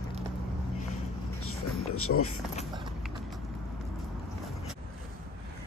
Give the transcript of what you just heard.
Fenders off.